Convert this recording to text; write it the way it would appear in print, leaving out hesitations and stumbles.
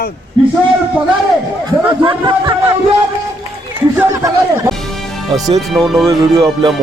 किशोर पगारे, जरा जोरदार टाळ्या होऊ द्या. किशोर पगारे. असेच नवनवे व्हिडिओ आपल्या.